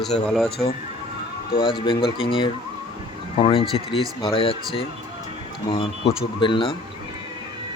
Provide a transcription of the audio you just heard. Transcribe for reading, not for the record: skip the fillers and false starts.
সবাই ভালো আছো। তো আজ বেঙ্গল কিংয়ের 15 ইঞ্চি 30 ভাড়া যাচ্ছে তোমার কচুট বেলনা।